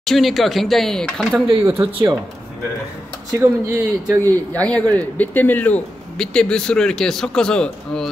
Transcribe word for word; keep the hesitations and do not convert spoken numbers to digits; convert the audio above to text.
치우니까 굉장히 감성적이고 좋지요. 네. 지금 이 저기 양액을 몇 대 밀로 몇 대 몇으로 이렇게 섞어서 어,